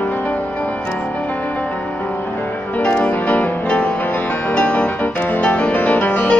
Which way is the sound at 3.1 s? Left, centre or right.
Left.